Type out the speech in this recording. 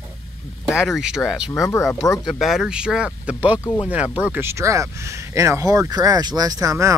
Battery straps. Remember, I broke the battery strap, the buckle, and then I broke a strap in a hard crash last time out.